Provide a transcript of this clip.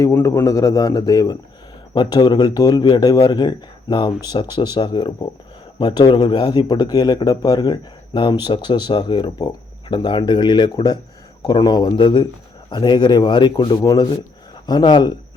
உண்டு பண்ணுகிறதான தேவன். மற்றவர்கள் தோல்வி அடைவார்கள், நாம் சக்சஸாக இருப்போம். மற்றவர்கள் வியாதி படுக்கையில் கிடப்பார்கள், நாம் சக்சஸாக இருப்போம். கடந்த ஆண்டுகளிலே கூட கொரோனா வந்தது, அநேகரை வாரிக்கொண்டு போனது. ஆனால்